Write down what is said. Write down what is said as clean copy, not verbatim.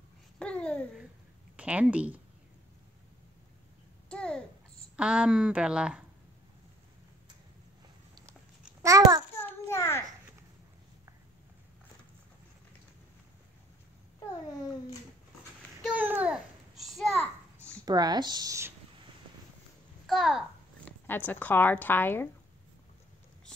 Blue. Candy. Two. Umbrella. Brush. Go. That's a car tire.